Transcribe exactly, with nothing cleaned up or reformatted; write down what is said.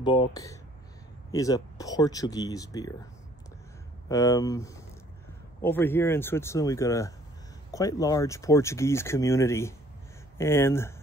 Bock is a Portuguese beer. Um, over here in Switzerland, we've got a quite large Portuguese community, and